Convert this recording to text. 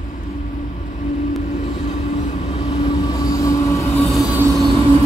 (no speech)